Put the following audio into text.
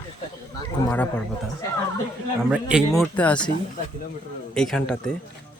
কুমারা পর্বতা। আমরা এই মুহূর্তে আছি এইখানটাতে।